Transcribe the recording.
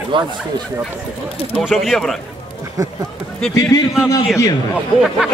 20 тысяч я Но уже в евро. Теперь цена в евро.